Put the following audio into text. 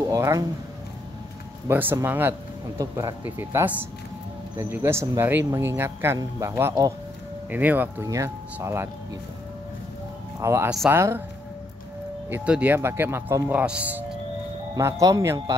Orang bersemangat untuk beraktivitas dan juga sembari mengingatkan bahwa oh, ini waktunya sholat gitu. Kalau asar itu dia pakai makom ros. Makom yang